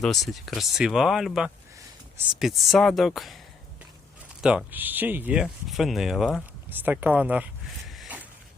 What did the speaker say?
Досить красива альба з підсадок. Так, ще є фенела в стаканах.